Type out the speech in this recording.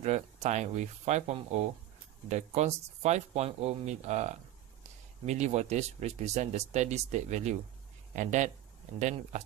Times with 5.0, the 5.0 millivoltage represent the steady state value, and then.